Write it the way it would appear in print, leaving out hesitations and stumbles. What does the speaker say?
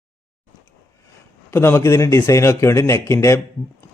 ഇപ്പോൾ നമുക്കിതിന് ഡിസൈനൊക്കെ ഉണ്ട്. നെക്കിന്റെ.